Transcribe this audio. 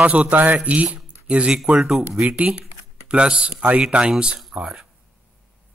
पास होता है E is equal to VT plus I times R।